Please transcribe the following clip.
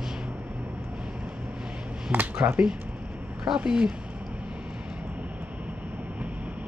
Ooh, crappie? Crappie.